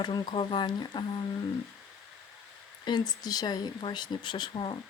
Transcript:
Warunkowań. Więc dzisiaj właśnie przyszło.